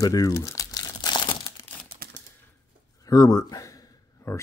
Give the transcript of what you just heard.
Baddoo. Herbert, or